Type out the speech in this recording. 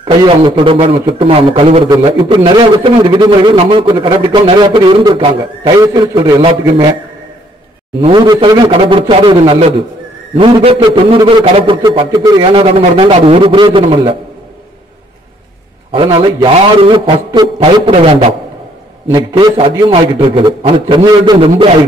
கையை அவங்க சொல்ற மாதிரி நம்ம சுத்தமா நம்ம கழுவுறது இல்லை. இப்படி நிறைய விஷயங்கள் இந்த விதிமுறைகள் நம்மளும் கொஞ்சம் கடைபிடிக்காம நிறைய பேர் இருந்திருக்காங்க. தயவு செய்து சொல்ற எல்லாத்துக்குமே 100% கடைபிடிச்சாலும் இது நல்லது. 100 பேருக்கு 90 பேர் கடைபிடிச்சு 10 பேர் ஏனாதானமா இருந்தாலும் அது ஒரு பிரயோஜனம் இல்லை. அதனால யாருமே ஃபர்ஸ்ட் பயப்பட வேண்டாம். இன்னைக்கு கேஸ் அதிகமாகிட்டு இருக்குது. ஆனா சென்னையில தான் ரொம்ப ஆகிட்டு.